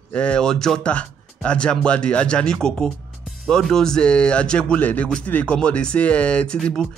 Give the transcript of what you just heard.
Ojota, Ajangbadi, Ajanikoko, all those Ajegunle, they go still dey comot, they say Tinubu.